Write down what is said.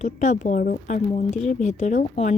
কতটা বড়, আর মন্দিরের ভেতরেও অনেক।